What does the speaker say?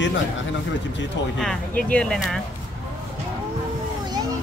ชีสหน่อยอ่ะให้น้องที่ไปชิมชีสโชว์อีกที อ่ะ ยืดๆเลยนะ